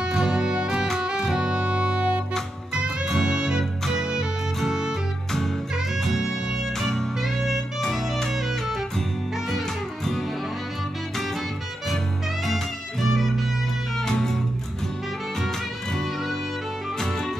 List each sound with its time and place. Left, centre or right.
0.1 s music: centre
0.9 s saxophone: centre
3.2 s music: centre
5.9 s music: centre
7.2 s music: centre
7.8 s music: centre
12.4 s music: centre
13.9 s music: centre
15.4 s music: centre